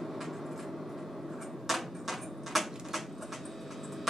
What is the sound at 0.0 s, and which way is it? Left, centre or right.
Train, centre.